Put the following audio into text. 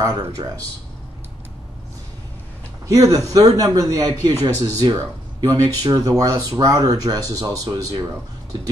Router address. Here, the third number in the IP address is 0. You want to make sure the wireless router address is also a 0. To